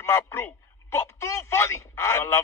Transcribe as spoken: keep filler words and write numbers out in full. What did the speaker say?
My bro. Pop too funny. And